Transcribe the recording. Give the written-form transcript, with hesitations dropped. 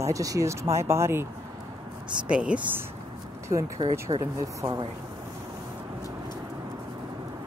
I just used my body space to encourage her to move forward.